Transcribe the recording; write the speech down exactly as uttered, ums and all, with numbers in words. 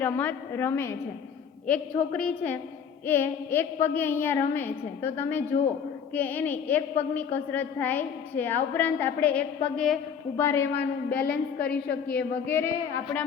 રમત રમે છે. એક છોકરી છે એ એક પગે અહીંયા રમે છે, તો તમે જુઓ કે એની એક પગની કસરત થાય છે. આ ઉપરાંત આપણે એક પગે ઊભા રહેવાનું, બેલેન્સ કરી શકીએ વગેરે આપણા.